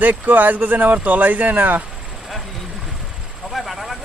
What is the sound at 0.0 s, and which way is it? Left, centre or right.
Speech, right.